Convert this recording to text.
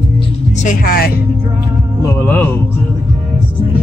Say hi. Hello, hello.